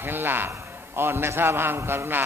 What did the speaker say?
खेलना और नशा भांग करना।